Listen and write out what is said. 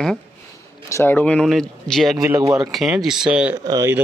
साइडों में इन्होंने जैक भी लगवा रखे हैं जिससे इधर।